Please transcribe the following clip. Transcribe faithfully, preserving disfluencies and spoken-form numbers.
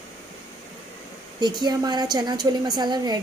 देखिए हमारा चना छोले मसाला रेडी।